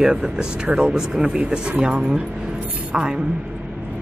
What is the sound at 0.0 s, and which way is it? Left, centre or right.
Speech, centre.